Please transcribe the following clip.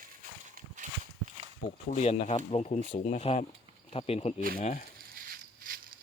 ปลูกทุเรียนนะครับ ลงทุนสูงนะครับ ถ้าเป็นคนอื่นนะ